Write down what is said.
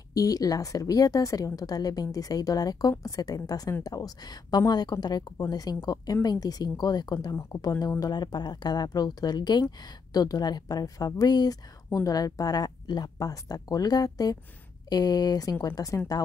Y la servilleta sería un total de $26 con 70 centavos. Vamos a descontar el cupón de 5 en 25. Descontamos cupón de $1 para cada producto del Gain, $2 para el Febreze, $1 para la pasta Colgate, 50 centavos.